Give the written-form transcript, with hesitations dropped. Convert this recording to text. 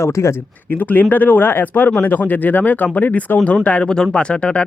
ঠিক আছে, কিন্তু ক্লেমটা দেবে ওরা অ্যাজ পার, মানে যখন যে দামে কোম্পানি ডিসকাউন্ট, ধরুন টায়ারের উপর ধরুন 5,000 টাকা।